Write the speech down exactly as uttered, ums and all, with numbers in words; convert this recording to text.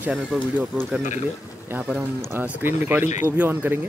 Channel पर video upload करने के लिए। यहाँ पर हम स्क्रीन रिकॉर्डिंग को भी ऑन करेंगे।